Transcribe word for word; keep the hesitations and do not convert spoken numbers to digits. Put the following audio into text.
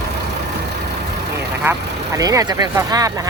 นี่นะครับ อันนี้เนี่ยจะเป็นสภาพนะฮะ